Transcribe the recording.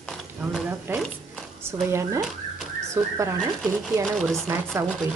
அவ்வளோதான் ஃப்ரெண்ட்ஸ், சுவையான சூப்பரான ஹெல்த்தியான ஒரு ஸ்நாக்ஸாகவும் போயிடுச்சு.